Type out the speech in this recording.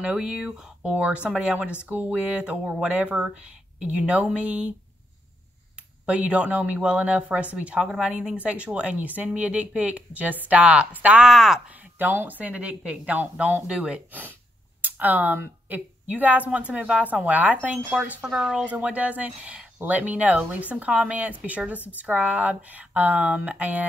Know you or somebody I went to school with or whatever, you know me, but you don't know me well enough for us to be talking about anything sexual, and you send me a dick pic, just stop. Stop. Don't send a dick pic. Don't do it. If you guys want some advice on what I think works for girls and what doesn't, let me know. Leave some comments. Be sure to subscribe. And